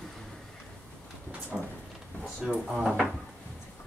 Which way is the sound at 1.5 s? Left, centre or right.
Right.